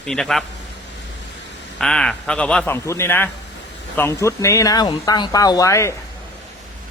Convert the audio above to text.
นี่นะครับ เท่ากับว่า2ชุดนี้นะ2ชุดนี้นะ ผมตั้งเป้าไว้